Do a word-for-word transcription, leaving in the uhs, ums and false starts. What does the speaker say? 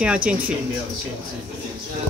要进去。没有限制。